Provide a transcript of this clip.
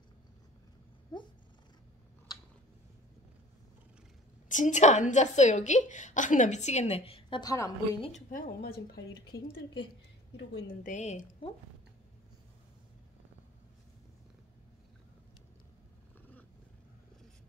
응? 진짜 앉았어 여기? 아, 나 미치겠네. 나 발 안 보이니? 초파야? 엄마 지금 발 이렇게 힘들게 이러고 있는데, 어?